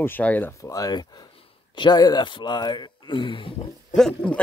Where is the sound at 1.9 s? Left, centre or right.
Left.